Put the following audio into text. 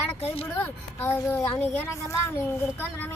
ಕೈ ಬಿಡು, ಅದು ಅವನಿಗೆ ಏನಾಗಲ್ಲ, ಅವ್ನು ಹಿಂಗೆ ಹಿಡ್ಕೊಂಡ್ರೆ.